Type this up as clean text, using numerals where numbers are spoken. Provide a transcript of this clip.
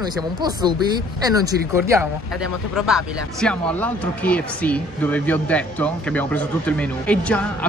Noi siamo un po' stupidi e non ci ricordiamo. Ed è molto probabile. Siamo all'altro KFC dove vi ho detto che abbiamo preso tutto il menù e già